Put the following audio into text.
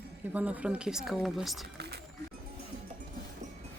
Івано-Франківська область.